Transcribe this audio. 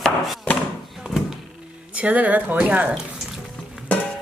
茄子给它投一下子。